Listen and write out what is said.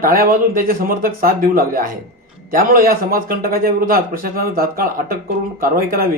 टाळ्या वाजवून त्याचे समर्थक साथ देऊ लागले आहेत. त्यामुळे या समाजकंटकाच्या विरोधात प्रशासनानं तात्काळ अटक करून कारवाई करावी.